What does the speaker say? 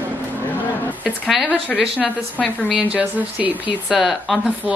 It's kind of a tradition at this point for me and Joseph to eat pizza on the floor.